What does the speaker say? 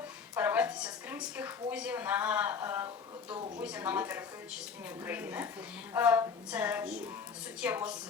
перевестися з кримських вузів до вузів на материковій частині України. Це суттєво.